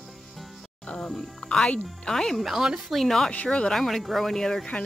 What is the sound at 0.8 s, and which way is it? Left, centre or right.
Speech, left.